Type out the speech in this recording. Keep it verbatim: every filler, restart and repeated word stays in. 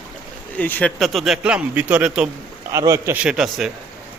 এই শেডটা তো দেখলাম, ভিতরে তো আরও একটা শেড আছে।